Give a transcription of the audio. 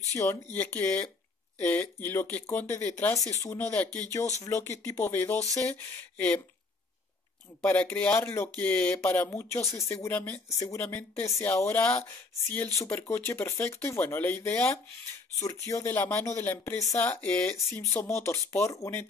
Y es que y lo que esconde detrás es uno de aquellos bloques tipo V12 para crear lo que para muchos es seguramente sea ahora sí el supercoche perfecto. Y bueno, la idea surgió de la mano de la empresa Simpson Motorsport, una